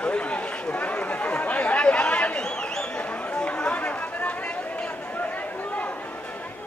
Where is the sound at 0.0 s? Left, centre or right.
Left.